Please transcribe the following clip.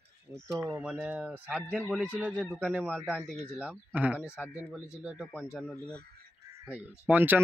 ওই তো মানে 60 দিন বলেছিল, যে দোকানে মালটা আনতে গেছিলাম, দোকানে 60 দিন বলেছিল, এটা 55 দিনে হয়ে গেছে। 55।